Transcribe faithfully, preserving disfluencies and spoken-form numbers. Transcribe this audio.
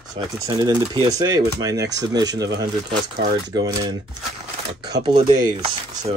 So I could send it into P S A with my next submission of a hundred plus cards going in a couple of days. So.